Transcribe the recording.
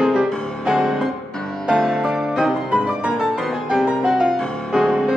(no speech)